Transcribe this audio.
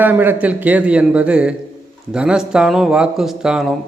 இடத்தில் கேது என்பது தனஸ்தானம், வாக்குஸ்தானம்.